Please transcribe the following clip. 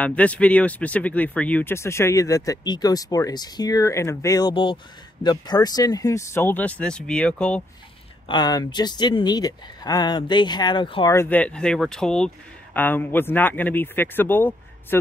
This video is specifically for you, just to show you that the EcoSport is here and available. The person who sold us this vehicle just didn't need it. They had a car that they were told was not going to be fixable. So